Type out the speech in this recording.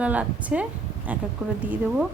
লাগছে, এক এক করে দিয়ে দেবো।